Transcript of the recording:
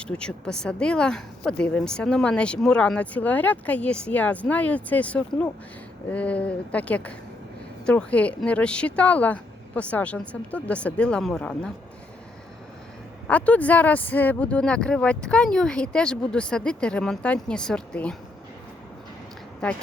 Штучок посадила, подивимося. Ну, у мене Мурана ціла грядка є, я знаю цей сорт. Ну, так як трохи не розчитала по саджанцям, то досадила Мурана. А тут зараз буду накривати тканью і теж буду садити ремонтантні сорти. Так.